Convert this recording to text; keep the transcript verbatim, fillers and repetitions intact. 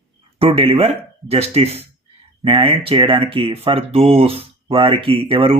To deliver justice, న్యాయం చేయడానికి. For those, వారికి. ఎవరు?